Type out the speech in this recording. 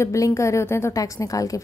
Billing कर रहे होते हैं तो टैक्स निकाल के।